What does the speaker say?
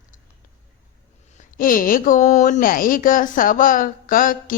ഏകോ നൈക സവ.